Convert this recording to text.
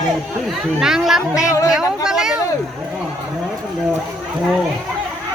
นางรำแตกแถวซะแล้ว แล้วก็ร้อยตำรวจโท